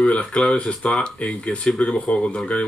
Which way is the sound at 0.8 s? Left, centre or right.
Centre.